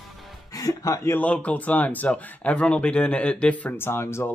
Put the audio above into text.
At your local time. So everyone will be doing it at different times all